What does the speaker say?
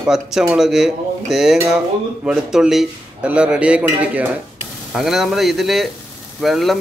പച്ചമുളക്, തേങ്ങ, വെളുത്തുള്ളി എല്ലാം റെഡിയായിക്കൊണ്ടിരിക്കുകയാണ്. അങ്ങനെ നമ്മൾ ഇതിൽ വെള്ളം.